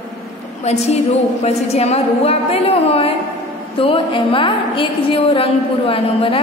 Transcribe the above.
પછી રૂ, પછી જેમાં રૂ આપેલો હોય તો એમાં એક જેવો રંગ પૂરવાનો, બરાબર.